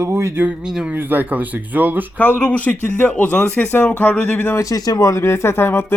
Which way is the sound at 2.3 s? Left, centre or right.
Centre.